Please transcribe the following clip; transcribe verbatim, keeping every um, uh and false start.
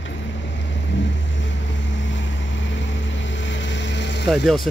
Taj deo se